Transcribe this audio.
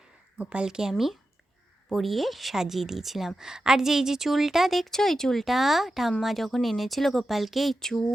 গোপালকে আমি পরিয়ে সাজিয়ে দিয়েছিলাম। আর যে এই যে চুলটা দেখছো, এই চুলটা ঠাম্মা যখন এনেছিল গোপালকে, এই চুল।